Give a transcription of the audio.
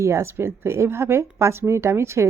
আসবে। তো এইভাবে 5 মিনিট আমি ছেড়ে।